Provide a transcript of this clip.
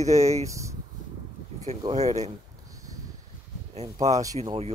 Days, you can go ahead and pass, you know,